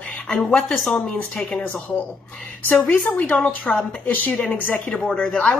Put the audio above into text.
and what this all means taken as a whole. So recently, Donald Trump issued an executive order that I